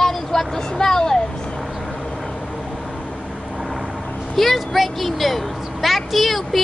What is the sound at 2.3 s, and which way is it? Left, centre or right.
Vehicle, centre.